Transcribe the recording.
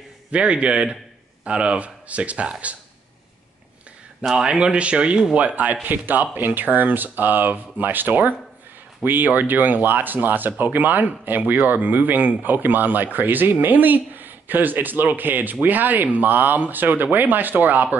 Very good out of 6 packs. Now I'm going to show you what I picked up in terms of my store. We are doing lots and lots of Pokemon, and we are moving Pokemon like crazy, mainly because it's little kids. We had a mom, so the way my store operates,